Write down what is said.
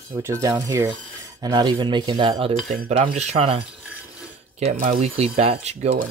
which is down here, and not even making that other thing. But I'm just trying to get my weekly batch going.